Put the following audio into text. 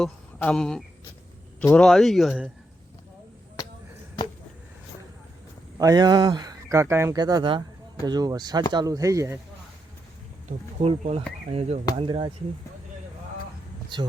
આમ ધોરો આવી ગયો છે. અહીંયા કાકા એમ કહેતા હતા કે જો વરસાદ ચાલુ થઈ જાય તો ફૂલ પણ અહીંયા જો વાંદરા છે જો.